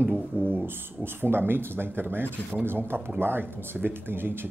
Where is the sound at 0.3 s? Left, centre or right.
Right.